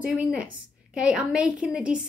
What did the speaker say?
Doing this. Okay, I'm making the decision.